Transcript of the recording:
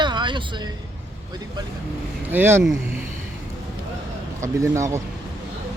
Ayos eh. Pwedeng balikan. Ayan. Nakabili na ako.